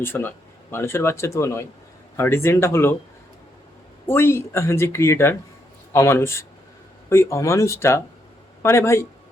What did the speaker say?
নয়, মানুষের বাচ্চা তো নয়। আর রিজনটা হলো ওই যে ক্রিয়েটার অমানুষ, ওই অমানুষটা মানে ভাই।